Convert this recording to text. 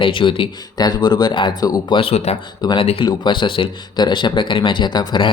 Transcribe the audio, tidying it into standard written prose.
करायची होती. त्याचबरोबर आज उपवास होता, तुम्हाला देखील उपवास असेल तर अशा प्रकारे माझी आता फराळ.